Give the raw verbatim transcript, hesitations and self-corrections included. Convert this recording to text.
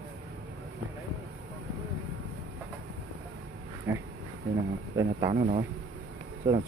Đây, đây là đây là tán của nó, rất là.